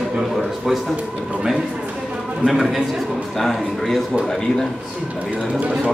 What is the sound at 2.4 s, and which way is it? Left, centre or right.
Speech, centre.